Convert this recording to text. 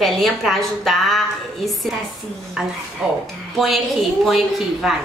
Velinha pra ajudar esse... Assim. Ó, põe aqui, vai.